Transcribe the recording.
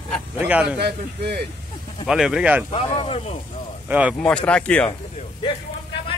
Obrigado. Valeu, obrigado. Falou, meu irmão. Ó, eu vou mostrar aqui, ó. Deixa o homem trabalhar.